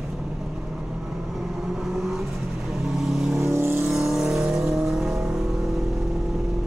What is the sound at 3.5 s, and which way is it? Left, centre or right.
Vehicle, right.